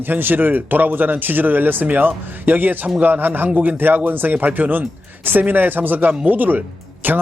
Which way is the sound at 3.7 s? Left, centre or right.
Right.